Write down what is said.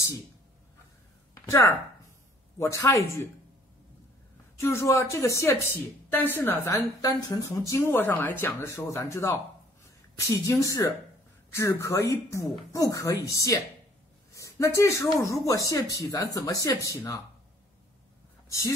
脾。这儿我插一句，就是说这个泻脾，但是呢，咱单纯从经络上来讲的时候，咱知道脾经是只可以补，不可以泻。那这时候如果泻脾，咱怎么泻脾呢？其